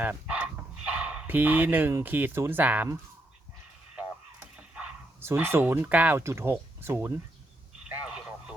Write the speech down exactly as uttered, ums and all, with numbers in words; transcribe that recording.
P หนึ่งขีดศูนย์สาม ครับ ศูนย์ศูนย์เก้าจุดหกศูนย์ เก้าจุดหก